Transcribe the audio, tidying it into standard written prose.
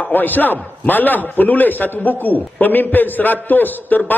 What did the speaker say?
Orang Islam. Malah penulis satu buku, Pemimpin 100 Terbaik.